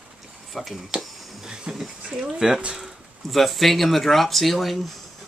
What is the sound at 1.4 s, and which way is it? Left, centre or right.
Train, centre.